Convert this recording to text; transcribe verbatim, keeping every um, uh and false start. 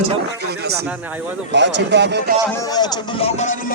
जाणार नाही. हा चेंडू हवेत आहे, चेंडू लॉंग आणि.